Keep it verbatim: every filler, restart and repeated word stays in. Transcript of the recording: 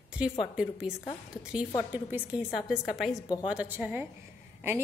Three forty rupees का। तो three forty rupees के हिसाब से इसका प्राइस बहुत अच्छा है। एंड।